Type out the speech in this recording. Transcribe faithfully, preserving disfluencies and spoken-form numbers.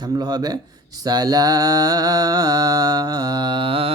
থামলে হবে সালাম।